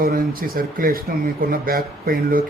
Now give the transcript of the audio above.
నుంచి సర్క్యులేషన్ మీకున్న బ్యాక్ పెయిన్లోకి.